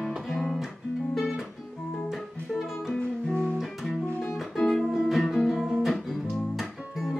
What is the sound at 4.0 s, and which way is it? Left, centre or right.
Music, centre.